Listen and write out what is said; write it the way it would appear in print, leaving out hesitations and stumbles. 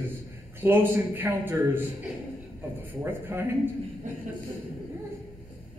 Close Encounters of the Fourth Kind.